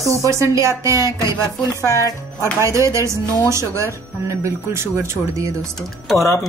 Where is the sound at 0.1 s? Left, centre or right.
Right.